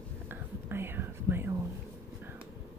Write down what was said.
I have my own.